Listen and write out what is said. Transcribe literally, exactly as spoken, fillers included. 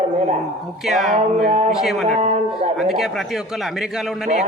ముఖ్య విషయం అన్నట్టు. అందుకే ప్రతి ఒక్కరు అమెరికాలో ఉండని.